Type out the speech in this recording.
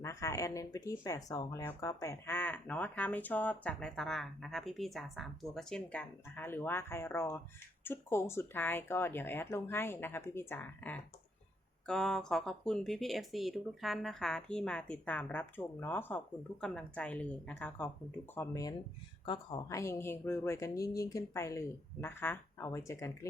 นะคะแอดเน้นไปที่ 82 แล้วก็ 85 เนาะถ้าไม่ชอบจับในตารางนะคะ พี่ๆจ๋า3ตัวก็เช่นกันนะคะ หรือว่าใครรอชุดโค้งสุดท้ายก็เดี๋ยวแอดลงให้นะคะ พี่ๆจ๋า ก็ขอขอบคุณพี่ๆ FC ทุกๆท่านนะคะ ที่มาติดตามรับชมเนาะขอบคุณทุกกำลังใจเลยนะคะ ขอบคุณทุกคอมเมนต์ก็ขอให้เฮงๆรวยๆกันยิ่งๆขึ้นไปเลยนะคะ เอาไว้เจอกันคลิป